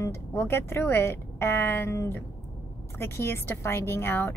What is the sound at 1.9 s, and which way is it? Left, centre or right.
Speech, left.